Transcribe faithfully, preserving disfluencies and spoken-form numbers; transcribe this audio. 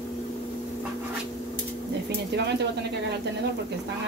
Definitivamente voy a tener que agarrar el tenedor porque están